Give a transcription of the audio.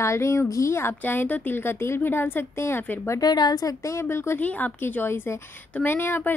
डाल रही हूँ घी। आप चाहें तो तिल का तेल भी डाल सकते हैं या फिर बटर डाल सकते हैं, ये बिल्कुल ही आपकी चॉइस है। तो मैंने यहाँ पर